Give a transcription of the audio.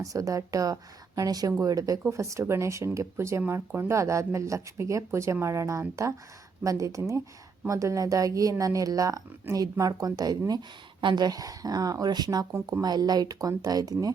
So that ಗಣೇಶನಿಗೂ ಇಡಬೇಕು. First ಗಣೇಶನಿಗೆ ಪೂಜೆ ಮಾಡಿಕೊಂಡು ಅದಾದಮೇಲೆ ಲಕ್ಷ್ಮಿಗೆ ಪೂಜೆ ಮಾಡೋಣ ಅಂತ ಬಂದಿದ್ದೀನಿ. ಮೊದಲನೇದಾಗಿ ನಾನೆಲ್ಲ ಇದು ಮಾಡ್ಕೊತಾ ಇದ್ದೀನಿ, ಅಂದರೆ ಅರಿಶಿನ ಕುಂಕುಮ ಎಲ್ಲ ಇಟ್ಕೊತಾ ಇದ್ದೀನಿ.